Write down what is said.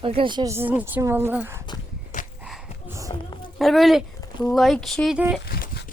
Arkadaşlar, sizin için valla. Yani böyle like şeyde.